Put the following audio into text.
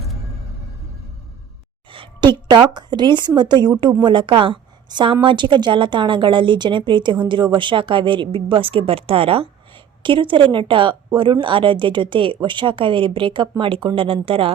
TikTok, reels ಮತ್ತು YouTube ಮೂಲಕ ಸಾಮಾಜಿಕ ಜಾಲತಾಣಗಳಲ್ಲಿ ಜನಪ್ರಿಯತೆ ಹೊಂದಿರುವ ವರ್ಷಾ ಕಾವೇರಿ ಬಿಗ್ ಬಾಸ್ಗೆ ಬರ್ತಾರಾ? ಕಿರುತೆರೆ ನಟ ವರುಣ್ ಆರಾಧ್ಯ ಜೊತೆ ವರ್ಷಾ ಕಾವೇರಿ ಬ್ರೇಕಪ್ ಮಾಡಿಕೊಂಡ ನಂತರ.